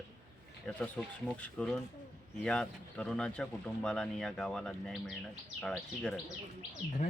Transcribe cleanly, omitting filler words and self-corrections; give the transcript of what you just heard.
याचा सोक्षमोक्ष करून या तरुणाच्या कुटुंबाला आणि या गावाला न्याय मिळणं काळाची गरज आहे.